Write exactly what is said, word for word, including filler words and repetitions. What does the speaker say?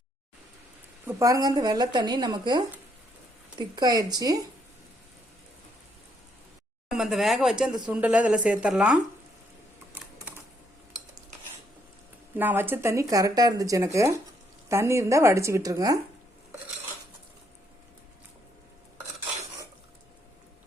இப்போ பாருங்கள், அந்த வெள்ளை தண்ணி நமக்கு திக்காயிருச்சு. நம்ம அந்த வேக வச்சு அந்த சுண்டலை இதில் சேர்த்துடலாம். நான் வச்ச தண்ணி கரெக்டாக இருந்துச்சு எனக்கு. தண்ணி இருந்தால் வடித்து விட்டுருங்க.